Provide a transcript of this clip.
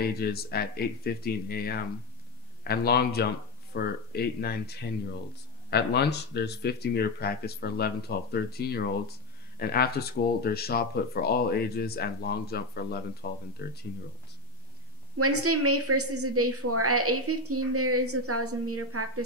Ages at 8:15 a.m. and long jump for 8, 9, 10-year-olds. At lunch, there's 50-meter practice for 11, 12, 13-year-olds, and after school, there's shot put for all ages and long jump for 11, 12, and 13-year-olds. Wednesday, May 1st is a day 4. At 8:15, there is a 1,000-meter practice.